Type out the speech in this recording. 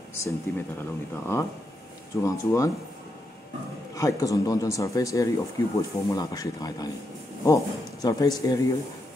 Centimeter alo ni ta a. Chuwang chuan height ka zon don chuan surface area of cuboid formula ka hriat ngai ta ni. Oh, surface area.